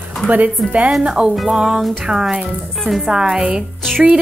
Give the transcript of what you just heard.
But it's been a long time since I treated